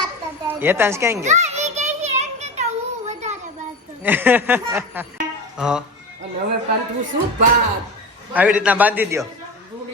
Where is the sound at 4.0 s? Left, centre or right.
Centre.